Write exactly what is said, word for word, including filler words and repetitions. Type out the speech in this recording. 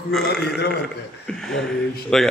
Culo da dietro perché non riesci. Ragazzi.